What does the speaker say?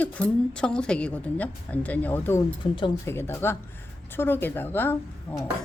군청색이거든요. 완전히 어두운 군청색에다가 초록에다가.